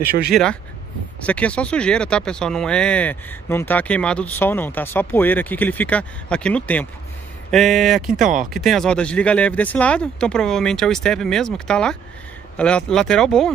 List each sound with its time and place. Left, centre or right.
0.3 s speech: centre